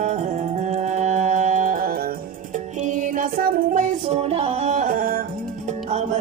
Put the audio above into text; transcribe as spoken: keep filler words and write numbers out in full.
Na samu mai sona.